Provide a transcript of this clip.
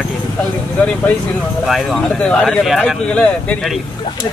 இதுவரையும் பரிசு வாங்கல. அடுத்த வாய்ப்புகளை தேடி.